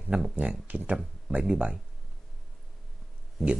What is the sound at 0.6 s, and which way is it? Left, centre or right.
Speech, right.